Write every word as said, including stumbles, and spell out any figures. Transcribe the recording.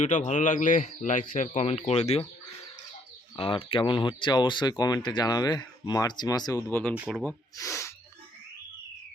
ভিডিওটা ভালো লাগলে like, share, comment করে দিও। আর কেমন হচ্ছে অবশ্যই কমেন্টে জানাবে। মার্চ মাসে উদ্বোধন করব।